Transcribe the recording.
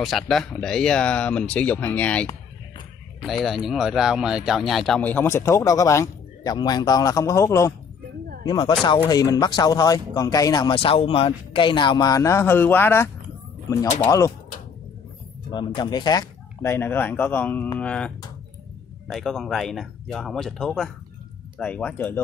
Sạch đó để mình sử dụng hàng ngày. Đây là những loại rau mà nhà trồng thì không có xịt thuốc đâu các bạn, trồng hoàn toàn là không có thuốc luôn. Nếu mà có sâu thì mình bắt sâu thôi, còn cây nào mà sâu mà cây nào mà nó hư quá đó mình nhổ bỏ luôn, rồi mình trồng cây khác. Đây nè các bạn, có con đây có con rầy nè, do không có xịt thuốc á, rầy quá trời luôn.